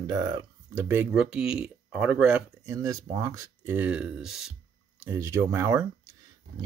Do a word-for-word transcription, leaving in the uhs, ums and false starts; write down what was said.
Uh, the big rookie autograph in this box is, is Joe Mauer.